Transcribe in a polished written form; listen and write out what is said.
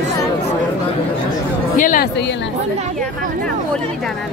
یه لحظه، یه لحظه.